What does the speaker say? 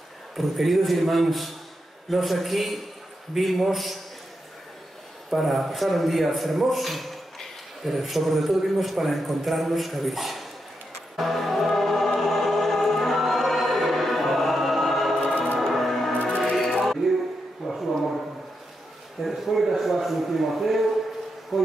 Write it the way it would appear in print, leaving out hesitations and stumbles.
Porque, queridos irmáns, nós aquí vimos para pasar un día fermoso, pero sobre todo vimos para encontrarnos ca Virxe. Viu coa súa morte. E despois da súa asunción ao ceo, foi.